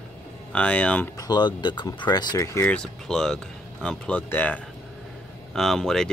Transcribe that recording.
I unplugged the compressor. Here's a plug. Unplug that. What I did.